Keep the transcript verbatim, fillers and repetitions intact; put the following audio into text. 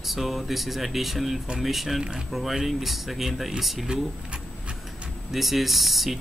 So this is additional information I'm providing. This is again the E C loop. This is C.